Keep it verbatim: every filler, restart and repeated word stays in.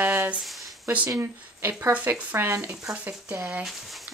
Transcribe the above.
Wishing a perfect friend a perfect day.